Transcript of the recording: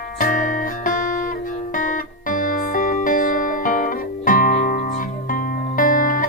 1.29人となっています。1週間前の2.19人から減ってい